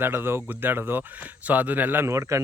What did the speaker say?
ಆಡೋದು, ಗುದ್ದಾಡೋದು. ಸೊ ಅದನ್ನೆಲ್ಲ ನೋಡ್ಕೊಂಡು.